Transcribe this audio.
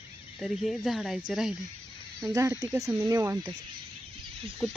तर हे झाडायचं राहिले. आणि झाडती कसं मी निवांतच.